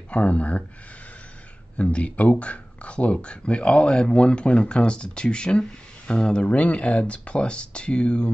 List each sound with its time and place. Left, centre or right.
0.1 s speech: left
1.8 s speech: left